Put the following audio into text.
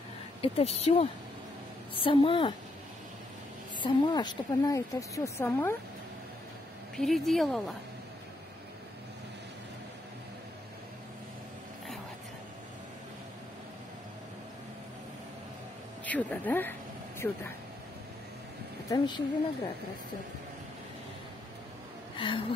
Это все сама, чтобы она это все сама переделала. Вот. Чудо, да? Чудо. А там еще виноград растет.